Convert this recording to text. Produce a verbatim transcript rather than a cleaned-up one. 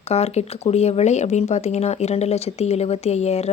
Car கேட்கக்கூடிய விலை அப்படின்னு பார்த்தீங்கன்னா இரண்டு லட்சத்தி எழுபத்தி ஐயாயிரம்.